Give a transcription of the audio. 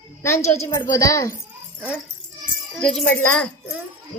ನಾನು ಜೋಜಿ ಮಾಡ್ಬೋದಾ? ಜೋಜಿ ಮಾಡ್ಲಾ?